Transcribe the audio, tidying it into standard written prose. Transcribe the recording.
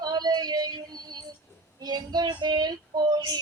மழையையும் எங்கள் மேல் பொழி.